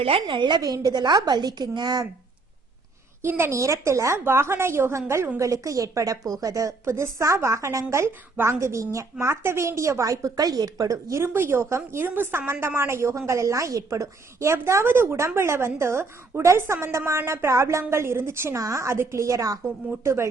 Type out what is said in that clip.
நல்ல வேண்டுதலா பலிக்குங்க. இந்த நேரத்துல வாகன யோகங்கள் உங்களுக்கு ஏற்பட போகுது. புதுசா வாகனங்கள் வாங்குவீங்க, மாத்த வேண்டிய வாய்ப்புகள் ஏற்படும். இரும்பு யோகம், இரும்பு சம்பந்தமான யோகங்கள் எல்லாம் ஏற்படும். ஏதாவது உடம்புல உடல் சம்பந்தமான ப்ராப்ளங்கள் இருந்துச்சுன்னா அது கிளியர் ஆகும். மூட்டு வலி.